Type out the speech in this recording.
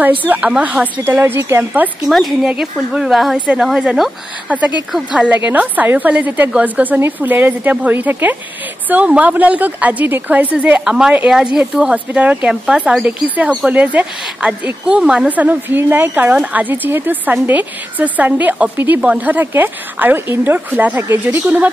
পাইছোঁ আমাৰ হস্পিটেলৰ যি কেম্পাছ, কিমান ধুনীয়াকৈ ফুলবোৰ ৰোৱা হৈছে, নহয় জানো? সঁচাকৈ খুব ভাল লাগে ন, চাৰিওফালে যেতিয়া গছ গছনি ফুলেৰে যেতিয়া ভৰি থাকে। চ' মই আপোনালোকক আজি দেখুৱাইছোঁ যে আমাৰ এয়া যিহেতু হস্পিটেলৰ কেম্পাছ, আৰু দেখিছে সকলোৱে যে আজি একো মানুহ চানুহ ভিৰ নাই, কাৰণ আজি যিহেতু ছানডে, চ' ছানডে OPD বন্ধ থাকে আৰু ইনডোৰ খোলা থাকে। যদি কোনোবা